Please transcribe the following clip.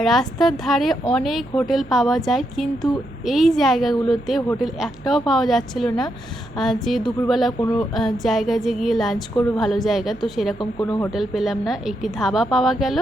রাস্তার ধারে অনেক হোটেল পাওয়া যায়, কিন্তু এই জায়গাগুলোতে হোটেল একটাও পাওয়া যাচ্ছিল না। যে দুপুরবেলা কোনো জায়গায় যে গিয়ে লাঞ্চ করবো ভালো জায়গা, তো সেরকম কোনো হোটেল পেলাম না। একটি ধাবা পাওয়া গেল।